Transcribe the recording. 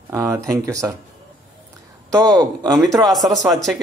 Thank you sir. તો મિત્રો, આ સરસ વાત છે કે.